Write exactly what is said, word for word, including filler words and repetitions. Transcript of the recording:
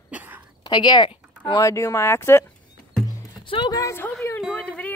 Hey Garrett, you wanna do my exit? So guys, hope you enjoyed the video.